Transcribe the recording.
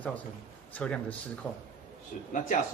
造成车辆的失控。是，那驾驶。